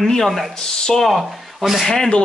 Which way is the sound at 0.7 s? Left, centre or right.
Left.